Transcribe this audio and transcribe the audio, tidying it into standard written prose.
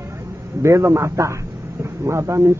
Veda Mata. Mata means